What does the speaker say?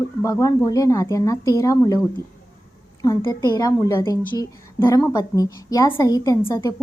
भगवान भोलेनाथ यांना 13 मुलं होती आणि ते 13 मुलं, त्यांची धर्मपत्नी यासहित त्यांचं ते.